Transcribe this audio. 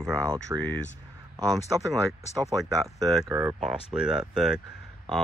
Juvenile trees, stuff like that thick, or possibly that thick.